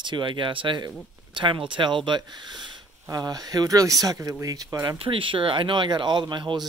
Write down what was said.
Too, I guess. Time will tell, but it would really suck if it leaked. But I'm pretty sure, I know I got all of my hoses.